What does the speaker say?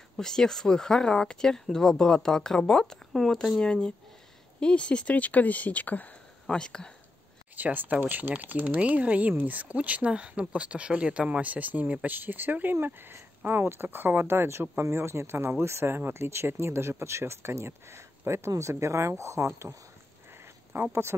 У всех свой характер. Два брата-акробата, вот они. И сестричка-лисичка, Аська. Часто очень активные игры, им не скучно. Ну, просто что летом Ася с ними почти все время. А вот как холодает, жопа мерзнет, она лысая, в отличие от них даже подшерстка нет. Поэтому забираю в хату. А у пацанов